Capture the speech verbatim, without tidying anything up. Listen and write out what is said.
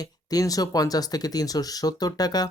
তিনশো পঞ্চাশ থেকে তিনশো সত্তর টাকা।